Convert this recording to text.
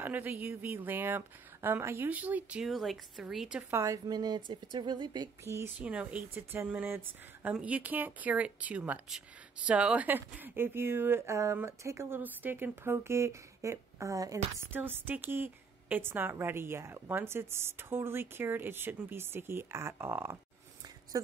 Under the UV lamp, I usually do like 3 to 5 minutes. If it's a really big piece, you know, 8 to 10 minutes. You can't cure it too much. So if you take a little stick and poke it, and it's still sticky, it's not ready yet. Once it's totally cured, it shouldn't be sticky at all. So